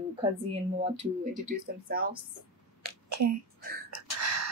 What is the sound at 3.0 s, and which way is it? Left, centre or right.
Speech, right.